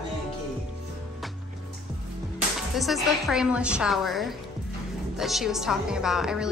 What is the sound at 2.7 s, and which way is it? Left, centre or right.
Speech, centre.